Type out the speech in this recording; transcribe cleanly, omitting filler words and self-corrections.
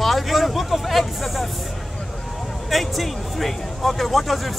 In the book of Exodus 18:3. Okay, what does it